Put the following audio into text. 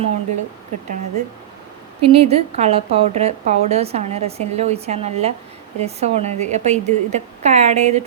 എമൗണ്ടിൽ കിട്ടണത്. പിന്നെ ഇത് കളർ പൗഡേഴ്സാണ്. റെസിനിൽ ഒഴിച്ചാൽ നല്ല രസമാണ് ഇത്. അപ്പോൾ ഇതൊക്കെ ആഡ് ചെയ്തിട്ട്.